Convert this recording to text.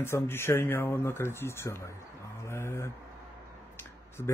Co dzisiaj miałem nakręcić wczoraj, ale.